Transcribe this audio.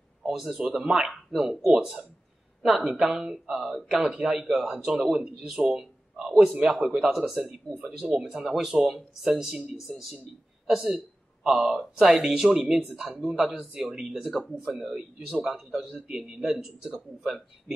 或是所谓的 mind 那种过程。那你刚刚有提到一个很重要的问题，就是说，为什么要回归到这个身体部分？就是我们常常会说身心灵，身心灵，但是在灵修里面只谈论到就是只有灵的这个部分而已，就是我刚刚提到就是点灵认主这个部分。